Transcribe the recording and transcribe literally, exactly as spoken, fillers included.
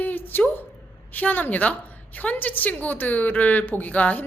희한합니다. 현지 친구들을 보기가 힘.